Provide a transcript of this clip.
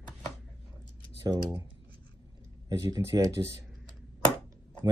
So as you can see, I just went